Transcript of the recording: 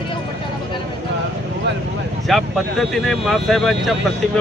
ज्या पद्धतीने मासाहेबांच्या प्रतिमे.